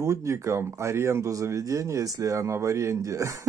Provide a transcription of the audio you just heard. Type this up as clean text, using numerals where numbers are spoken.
Сотрудникам, аренду заведения, если она в аренде.